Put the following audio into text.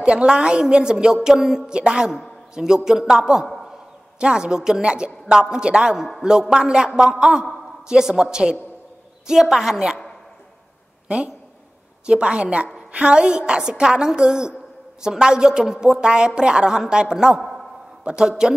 ទាំងឡាយមានសំយោគជនជាដើម សំយោគជន10ហ៎ ចា សំយោគជនអ្នកជា10ហ្នឹងជាដើម លោកបានលះបង់អស់ជាសមុទ្ឆេត ជាបហនៈនេះ ជាបហនៈ។ ហើយអសិក្ខាហ្នឹងគឺសំដៅយកចំពោះតែព្រះអរហន្តតែប៉ុណ្ណោះ បទជន។